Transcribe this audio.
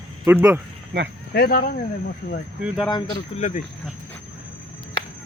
উঠবো। না। এই দাঁড়ান মশু ভাই। তুই দাঁড়া, আমি তোর তুলে দিই।